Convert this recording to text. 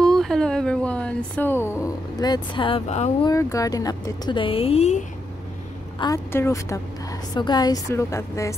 Hello everyone. So let's have our garden update today at the rooftop. So guys, look at this.